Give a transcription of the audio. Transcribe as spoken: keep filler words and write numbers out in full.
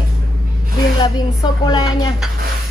Viền là viền sô cô la nha.